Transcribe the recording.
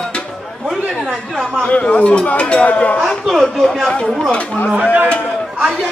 Orílẹ̀-èdè Nàìjíríà máa tòrò. Á tòrò ju omi àfòwúrọ̀ kan lọ. Ayé.